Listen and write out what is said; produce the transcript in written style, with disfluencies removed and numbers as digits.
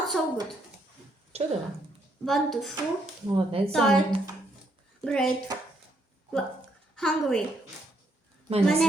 So good. Чудово. Wonderful. Молодець. Tired. Great. Hungry. Мене.